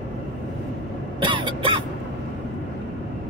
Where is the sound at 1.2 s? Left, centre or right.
Centre.